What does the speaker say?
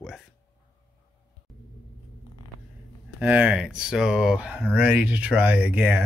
with. Alright, so I'm ready to try again.